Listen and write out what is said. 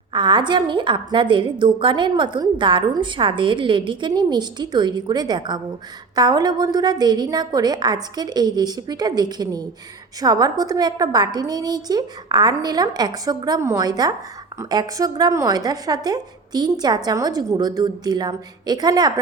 আজ আমি আপনাদের দোকানের মতন দারুণ স্বাদের লেডিকেনি মিষ্টি তৈরি করে দেখাবো। তাহলে বন্ধুরা, দেরি না করে আজকের এই রেসিপিটা দেখে নিই। সবার প্রথমে একটা বাটি নিয়ে নিয়েছি আর নিলাম 100 গ্রাম ময়দা। 100 গ্রাম ময়দার সাথে 3 চা চামচ গুঁড়ো দুধ দিলাম। এখানে আপনারা